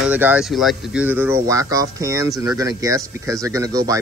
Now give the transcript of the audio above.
The guys who like to do the little whack-off cans, and they're gonna guess because they're gonna go by